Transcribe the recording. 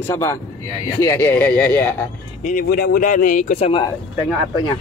Sabah. Iya, iya. Iya, iya, iya, iya, iya. Ini budak-budak nih ikut sama tengok atunya.